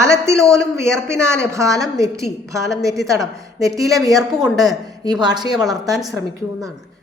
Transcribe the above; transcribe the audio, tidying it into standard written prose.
ഭാലത്തിലോലും വിയർപ്പിനാലെ, ഭാലം നെറ്റി, ഭാലം നെറ്റിത്തടം, നെറ്റിയിലെ വിയർപ്പ് കൊണ്ട് ഈ ഭാഷയെ വളർത്താൻ ശ്രമിക്കൂ എന്നാണ്.